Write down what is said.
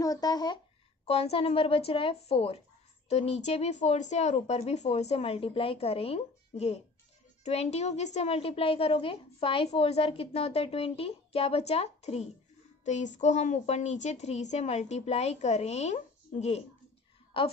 होता है। कौन सा नंबर बच रहा है? 4। तो नीचे भी 4 से और ऊपर भी 4 से मल्टीप्लाई करेंगे। 20 को किससे मल्टीप्लाई करोगे? 5 4 ज़ार कितना होता है? 20। क्या बचा? 3। तो इसको हम ऊपर नीचे 3 से मल्टीप्लाई करेंगे। अब।